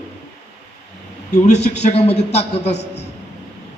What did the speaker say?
एवढी शिक्षकामध्ये ताकद असते.